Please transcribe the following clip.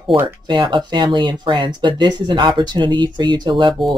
Support of family and friends, but this is an opportunity for you to level